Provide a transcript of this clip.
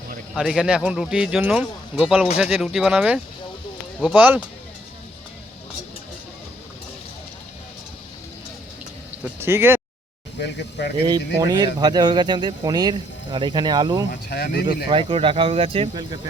আর এখানে এখন রুটির জন্য গোপাল বসে আছে, রুটি বানাবে গোপাল। তো ঠিক আছে, এই পনির ভাজা হয়ে গেছে আমাদের পনির, আর এখানে আলু দুটো ফ্রাই করে রাখা হয়ে গেছে।